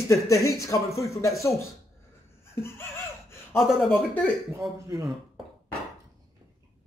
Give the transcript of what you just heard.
The heat's coming through from that sauce. I don't know if I can do it.